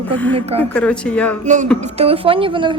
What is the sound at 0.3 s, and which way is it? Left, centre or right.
Speech, centre.